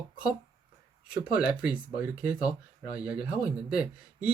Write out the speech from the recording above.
Cup, Super Referees 뭐 이렇게 해서 이런 이야기를 하고 있는데 이